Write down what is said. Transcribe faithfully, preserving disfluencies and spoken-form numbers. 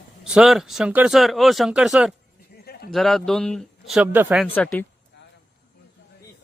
Sir, Shankar sir, ओ Shankar sir, जरा दोन शब्द फॅन्ससाठी.